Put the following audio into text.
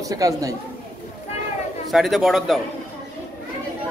কাজ নাই, শাড়িতে বর্ডার দাও।